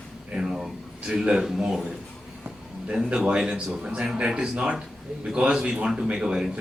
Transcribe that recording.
thriller mode, then the violence opens, and that is not because we want to make a violent film.